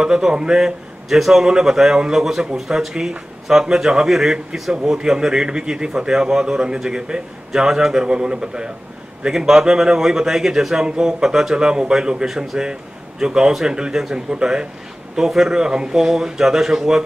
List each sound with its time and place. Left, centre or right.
0.0 s a man's voice: centre
12.3 s a man's voice: centre